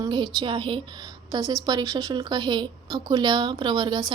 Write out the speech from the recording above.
घ्यायची आहे. तसेच परीक्षा शुल्क हे खुल्या प्रवर्गासाठी.